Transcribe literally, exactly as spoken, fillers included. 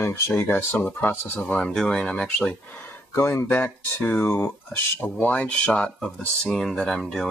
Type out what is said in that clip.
Going to show you guys some of the process of what I'm doing. I'm actually going back to a, sh a wide shot of the scene that I'm doing.